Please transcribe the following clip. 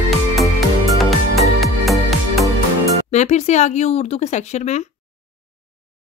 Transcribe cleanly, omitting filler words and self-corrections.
मैं फिर से आ गई हूँ उर्दू के सेक्शन में।